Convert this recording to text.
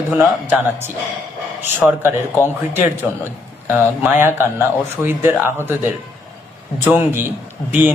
জানাচ্ছি। সরকারের কংক্রিটের জন্য মায়া কান্না ও শহীদদের আহতদের জঙ্গি।